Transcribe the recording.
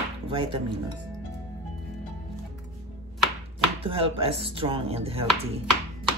Vitamins. And to help us strong and healthy.